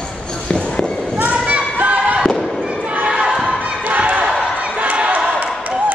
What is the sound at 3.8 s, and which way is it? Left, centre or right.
Basketball bounce, right.